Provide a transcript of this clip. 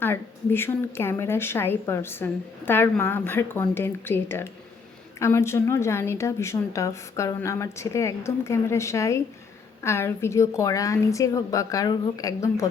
আর ভীষণ ক্যামেরা শাই পারসন, তার মা আবার কন্টেন্ট ক্রিয়েটার। আমার জন্য জার্নিটা ভীষণ টাফ, কারণ আমার ছেলে একদম ক্যামেরা শাই, আর ভিডিও করা নিজের হোক বা কারোর হোক একদম।